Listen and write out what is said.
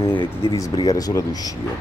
Ti devi sbrigare solo ad uscire.